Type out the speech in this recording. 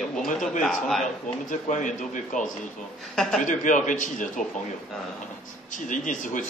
我们都被从小，我们这官员都被告知说，绝对不要跟记者做朋友。记者一定是会。